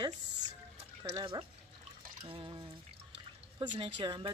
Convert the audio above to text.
Yes, kalaba. Mpozi n'ekirala.